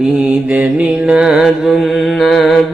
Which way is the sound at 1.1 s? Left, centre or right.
Centre.